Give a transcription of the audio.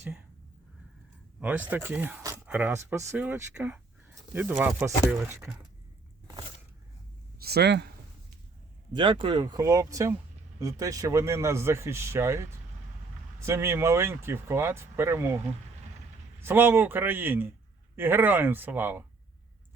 Ось такі раз посилочка і два посилочка. Все. Дякую хлопцям за те, що вони нас захищають. Це мій маленький вклад в перемогу. Слава Україні! І героям слава!